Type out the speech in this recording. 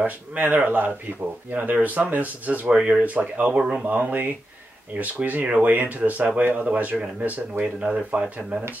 Man, there are a lot of people. You know, there are some instances where it's like elbow room only, and you're squeezing your way into the subway. Otherwise, you're going to miss it and wait another 5-10 minutes.